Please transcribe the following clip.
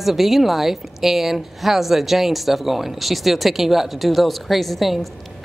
The vegan life, and how's the Jane stuff going? Is she still taking you out to do those crazy things?